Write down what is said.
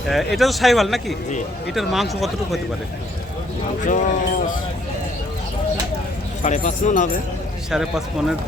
এটা তো সাইওয়াল নাকি? জি। এটার মাংস কতটুকু হতে পারে? মাংস 5.5 মণ হবে। 5.5 মনের।